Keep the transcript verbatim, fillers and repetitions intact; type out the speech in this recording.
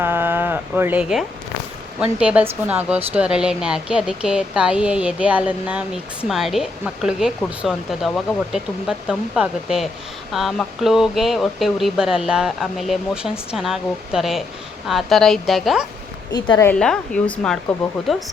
ಒಳ್ಳೆಗೆ. ಒಂದು table spoon ಆಗೋಷ್ಟು ಹರಳೆಣ್ಣೆ ಹಾಕಿ ಅದಕ್ಕೆ ತಾಯಿಯ ಎದೆ ಹಾಲನ್ನು ಮಿಕ್ಸ್ ಮಾಡಿ ಮಕ್ಕಳಿಗೆ ಕುಡಿಸೋ ಅಂಥದ್ದು. ಅವಾಗ ಹೊಟ್ಟೆ ತುಂಬ ತಂಪಾಗುತ್ತೆ, ಮಕ್ಕಳಿಗೆ ಹೊಟ್ಟೆ ಉರಿ ಬರಲ್ಲ, ಆಮೇಲೆ ಮೋಷನ್ಸ್ ಚೆನ್ನಾಗಿ ಹೋಗ್ತಾರೆ. ಆ ಥರ ಇದ್ದಾಗ ಈ ಥರ ಎಲ್ಲ ಯೂಸ್ ಮಾಡ್ಕೋಬಹುದು.